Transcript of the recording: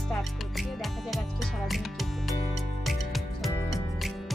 Start করছি। দেখা যাক আজকে সারাদিন কী করি।